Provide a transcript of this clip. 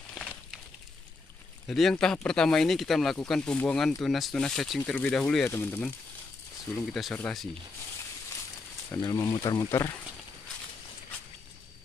Jadi yang tahap pertama ini kita melakukan pembuangan tunas-tunas cacing terlebih dahulu ya teman-teman, sebelum kita sortasi. Sambil memutar-mutar.